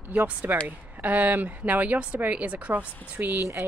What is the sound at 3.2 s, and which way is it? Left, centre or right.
Speech, right.